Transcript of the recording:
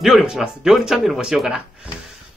料理もします。料理チャンネルもしようかな。